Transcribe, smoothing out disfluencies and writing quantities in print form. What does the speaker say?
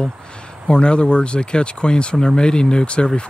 Or in other words, they catch queens from their mating nucs every